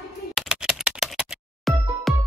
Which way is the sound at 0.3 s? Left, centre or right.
Centre.